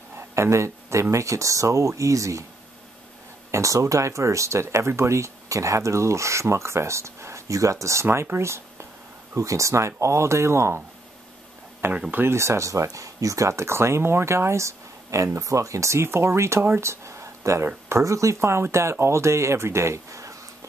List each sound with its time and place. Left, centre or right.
0.3 s speech: right
1.1 s speech: right
3.5 s speech: right
9.3 s speech: right
11.8 s speech: right
12.2 s speech: right